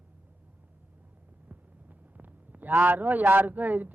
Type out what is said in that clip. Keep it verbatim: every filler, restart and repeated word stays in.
யாரோ யாருக்கோ எழுதிட்டு.